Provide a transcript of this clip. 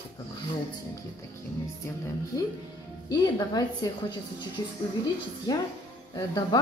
Как желтенькие такие мы сделаем ей. И давайте, хочется чуть-чуть увеличить, я добавлю.